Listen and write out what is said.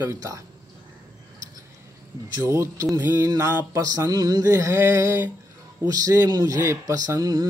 कविता। जो तुम्हें नापसंद है उसे मुझे पसंद।